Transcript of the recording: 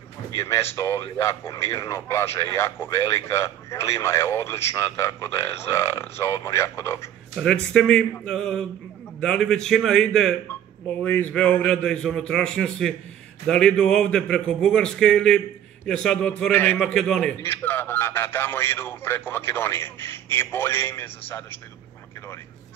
Je mesto ovde jako mirno, plaža je jako velika, klima je odlična, tako da je za odmor jako dobro. Recite mi, da li većina ide iz Beograda, iz unutrašnjosti, da li idu ovde preko Bugarske ili je sad otvorena i Makedonija? Ništa, na tamo idu preko Makedonije i bolje im je za sada što idu preko Makedonije.